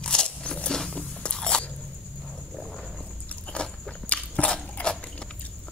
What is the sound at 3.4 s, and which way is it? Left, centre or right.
Biting, centre.